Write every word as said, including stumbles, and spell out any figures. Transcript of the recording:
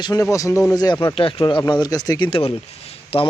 শুনে পছন্দ অনুযায়ী আপনার ট্র্যাক্টর আপনাদের কাছ থেকে কিনতে পারবেন। তো।